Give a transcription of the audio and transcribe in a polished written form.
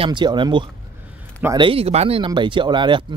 5 triệu là em mua. Loại đấy thì cứ bán đến 5-7 triệu là đẹp.